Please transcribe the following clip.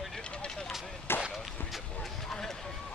How many times are we doing it? I don't know, until we get bored.